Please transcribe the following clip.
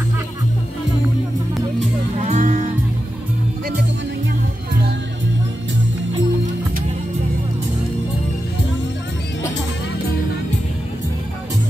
Maganda itong ano niya, oh, diba?